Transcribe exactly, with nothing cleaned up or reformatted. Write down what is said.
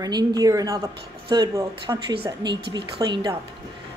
And India and other third world countries that need to be cleaned up.